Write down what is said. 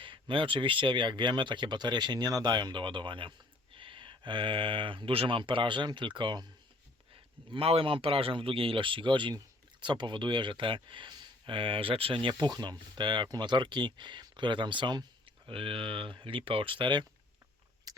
No i oczywiście, jak wiemy, takie baterie się nie nadają do ładowania dużym amperażem, tylko małym amperażem w długiej ilości godzin, co powoduje, że te rzeczy nie puchną. Te akumulatorki, które tam są, LiPO4.